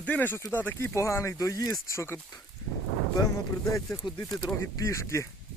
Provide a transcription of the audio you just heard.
Єдине, що сюди такий поганий доїзд, що, певно, прийдеться ходити трохи пішки.